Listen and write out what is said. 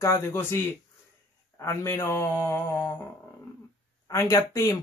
Così almeno anche a tempo.